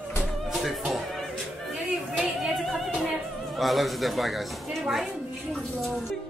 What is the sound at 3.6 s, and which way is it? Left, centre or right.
A woman's voice, centre.